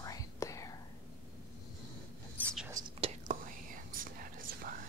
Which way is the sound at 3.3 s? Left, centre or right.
Right.